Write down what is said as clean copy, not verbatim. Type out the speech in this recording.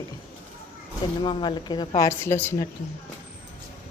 చందమామ వాళ్ళకి ఏదో పార్సిల్ వచ్చినట్టుంది.